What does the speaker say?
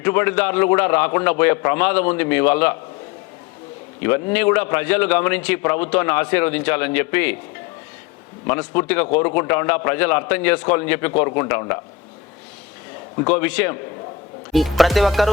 పెట్టుబడిదారులు కూడా రాకుండా పోయే ప్రమాదం ఉంది మీ వల్ల. ఇవన్నీ కూడా ప్రజలు గమనించి ప్రభుత్వాన్ని ఆశీర్వదించాలని చెప్పి మనస్ఫూర్తిగా కోరుకుంటా ఉండా, ప్రజలు అర్థం చేసుకోవాలని చెప్పి కోరుకుంటా ఉండా. ఇంకో విషయం, ప్రతి ఒక్కరూ.